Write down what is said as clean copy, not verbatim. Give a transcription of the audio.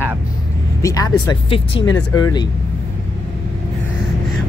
App. The app is like 15 minutes early.